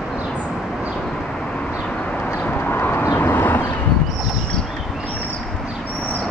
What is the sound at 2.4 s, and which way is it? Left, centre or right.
Vehicle, left.